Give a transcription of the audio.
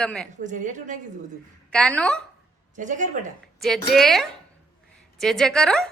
તમે. હેઠું નાખી દીધું બધું. કાનુ. જે જે કર બેટા. જે જે જે જે કરો.